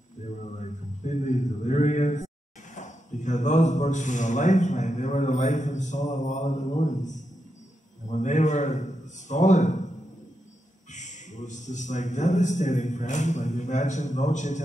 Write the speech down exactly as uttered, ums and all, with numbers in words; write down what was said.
They were like completely delirious because those books were the lifeline. They were the life and soul of all the devotees. And when they were stolen, it was just like devastating for everybody. Imagine no Chaitanya.